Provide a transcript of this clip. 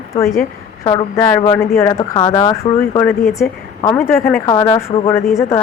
তো এই যে স্বরূপদা আর বর্ণিদি ওরা তো খাওয়া দাওয়া শুরুই করে দিয়েছে, অমিতও এখানে খাওয়া দাওয়া শুরু করে দিয়েছে। তো।